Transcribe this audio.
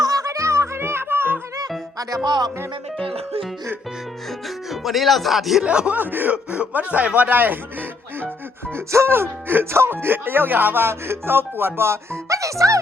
ออกให้แน่ออกให้แน่พ่อออกให้แน่มาเดี๋ยวพ่อออกแม่ไม่แก้แล้ว วันนี้เราสาธิตแล้วว่า มันใส่บ่ได้ เศร้าเศร้าไอ้เหี้ยอย่ามาเศร้าปวดบ่มันสิเศร้า